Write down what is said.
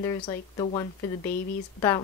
There's like the one for the babies, but I don't